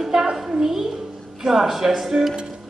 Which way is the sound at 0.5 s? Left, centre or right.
Centre.